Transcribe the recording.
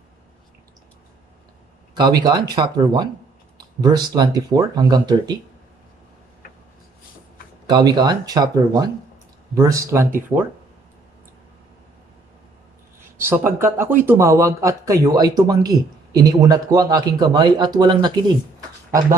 Kawikaan chapter 1, verse 24 hanggang 30. Kawikaan chapter 1, verse 24. Sapagkat ako'y tumawag at kayo ay tumanggi. Iniunat ko ang aking kamay at walang nakinig. At